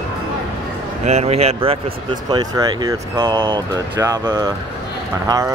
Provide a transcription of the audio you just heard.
And then we had breakfast at this place right here. It's called the Java Manjaro.